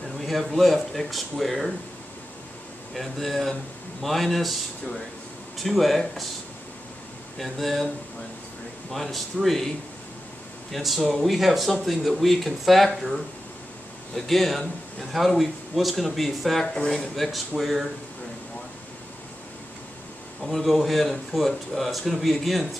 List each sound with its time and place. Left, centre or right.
0.2 s a man's voice: centre
2.9 s speech: centre
5.6 s speech: centre
7.3 s speech: centre
8.9 s speech: centre
10.7 s speech: centre
16.6 s speech: centre
17.1 s speech: centre
20.4 s speech: centre